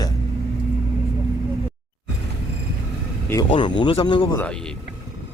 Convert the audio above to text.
이 오늘 문어 잡는 것보다 이.